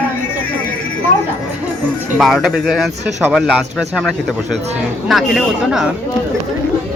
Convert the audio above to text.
12টা বেজে গেছে, সবার লাস্ট ব্যাচে আমরা খেতে বসেছি। না খেলে হতো না।